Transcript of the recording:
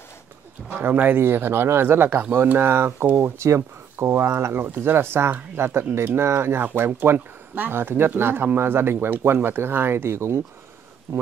Hôm nay thì phải nói là rất là cảm ơn cô Chiêm, cô lặn lội từ rất là xa ra tận đến nhà của em Quân. Thứ nhất là thăm gia đình của em Quân, và thứ hai thì cũng.